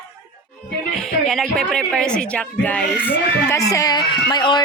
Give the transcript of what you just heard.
Yan, nagpe-prepare si Jack, guys. Kasi may